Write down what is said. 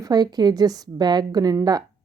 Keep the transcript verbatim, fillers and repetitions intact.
Five kgs bag నిండా.